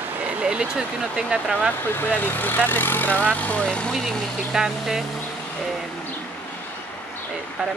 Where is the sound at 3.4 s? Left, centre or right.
Left.